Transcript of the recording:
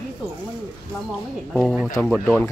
ที่สูงมันเรามองไม่เห็นมัน โอ้ตำรวจโดน